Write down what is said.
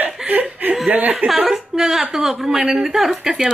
Jangan. Harus nggak tunggu, permainan itu harus kasih.